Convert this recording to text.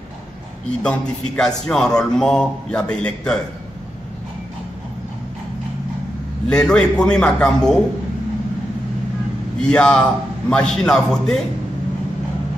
Identification, enrôlement ya baélecteur. Lelo ekomi makambo ya machine à voter.